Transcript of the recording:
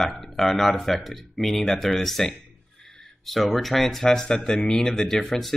affected, meaning that they're the same. So we're trying to test that the mean of the differences